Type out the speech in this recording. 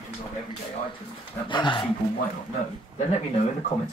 On everyday items that most people might not know, then let me know in the comments.